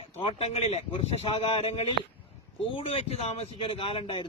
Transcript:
തോട്ടങ്ങളിലെ വൃക്ഷശാഖാരങ്ങളിൽ കൂടുവെച്ച് താമസിച്ചൊരു കാലമുണ്ടായിരുന്നു.